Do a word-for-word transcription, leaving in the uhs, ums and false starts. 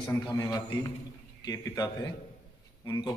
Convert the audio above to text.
हसन खां मेवाती के पिता थे। उनको।